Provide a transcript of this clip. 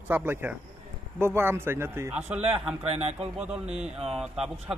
Chaplaikha. Bo bo amchaina twi. Asole Hamkrai Naikol Bodol ni tabuk sak.